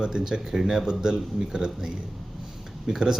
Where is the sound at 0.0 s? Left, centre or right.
Centre.